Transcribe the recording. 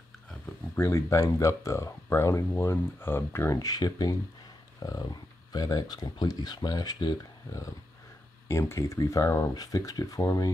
I've really banged up the Browning one during shipping. FedEx completely smashed it. MK3 Firearms fixed it for me.